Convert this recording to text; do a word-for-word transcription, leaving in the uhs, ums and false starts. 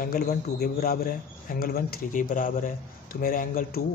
Angle one two के बराबर है, angle one three के बराबर है, तो मेरा एंगल टू।